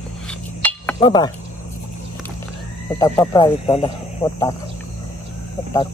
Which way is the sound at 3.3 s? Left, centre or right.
Centre.